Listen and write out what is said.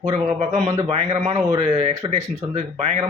ஒரு பக்கம் வந்து பயங்கரமான ஒரு எக்ஸ்பெக்டேஷன்ஸ் வந்து பயங்கரமாக.